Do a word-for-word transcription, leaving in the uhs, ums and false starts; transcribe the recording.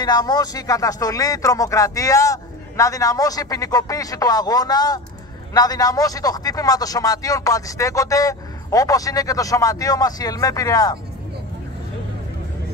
Δυναμώσει η καταστολή, η τρομοκρατία, να δυναμώσει η ποινικοποίηση του αγώνα, να δυναμώσει το χτύπημα των σωματείων που αντιστέκονται, όπως είναι και το σωματείο μας η ΕΛΜΕ Πειραιά.